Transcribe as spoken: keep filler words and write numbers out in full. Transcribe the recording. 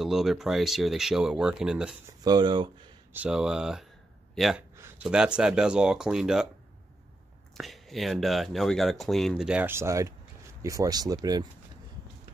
A little bit pricier. They show it working in the photo. So uh, yeah, so that's that bezel all cleaned up. And uh, now we gotta clean the dash side before I slip it in.